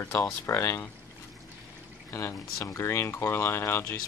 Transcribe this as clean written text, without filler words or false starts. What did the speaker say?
It's all spreading. And then some green coralline algae.